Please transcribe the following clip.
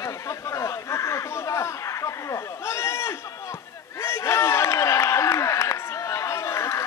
Kapura, kapura, kapura!